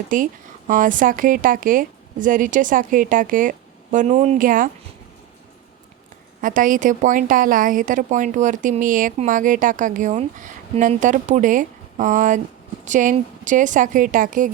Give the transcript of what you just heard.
ती साखळी टाके, जरीचे साखळी टाके बनवून घ्या. आता इथे पॉईंट आला आहे, तर पॉईंटवरती मी एक मागे टाका घेऊन नंतर पुढे चेनचे साखळी टाके.